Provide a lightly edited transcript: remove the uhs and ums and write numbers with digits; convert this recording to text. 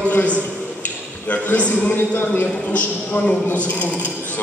Кризі. Дякую. Кризі гуманітарній, я попрошу буквально одну секунду.